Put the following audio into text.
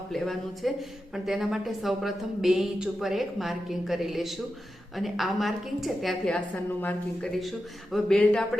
લેવાનું છે, પણ તેના માટે સૌપ્રથમ 2 ઇંચ ઉપર એક માર્કિંગ કરી લેશું અને આ માર્કિંગ છે ત્યાંથી આસનનું માર્કિંગ કરીશું. હવે બેલ્ટ આપણે